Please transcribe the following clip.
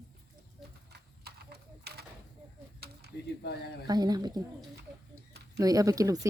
ไปนะ ไปกิน หนุ่ยเอาไปกินลูกชิ้น